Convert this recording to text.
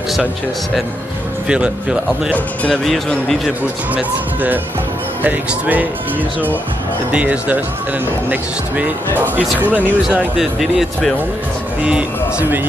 Sanchez en vele, vele andere. Dan hebben we hier zo'n DJ-booth met de RX2, hier zo, de DS1000 en een Nexus 2. Iets cool en nieuw is eigenlijk de DD200, die zien we hier.